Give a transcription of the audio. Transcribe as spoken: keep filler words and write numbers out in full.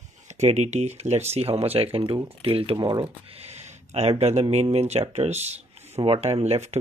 K D T, let's see how much I can do till tomorrow. I have done the main main chapters. What I'm left